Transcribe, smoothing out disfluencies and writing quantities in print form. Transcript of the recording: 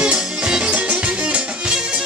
(no speech)